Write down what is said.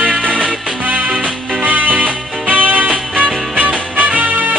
(no speech)